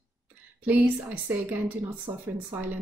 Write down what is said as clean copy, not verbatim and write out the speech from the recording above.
Please, I say again, do not suffer in silence.